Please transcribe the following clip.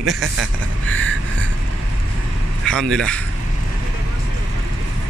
Alhamdulillah.